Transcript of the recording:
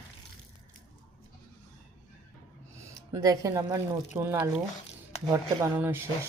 দেখেন আমার নতুন আলু ভর্তা বানানো শেষ।